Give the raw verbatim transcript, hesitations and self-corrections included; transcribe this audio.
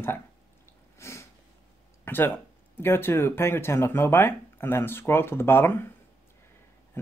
Time. So go to pengu ten dot mobi and then scroll to the bottom.